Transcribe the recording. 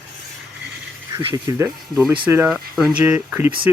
Şu şekilde. Dolayısıyla önce klipsi.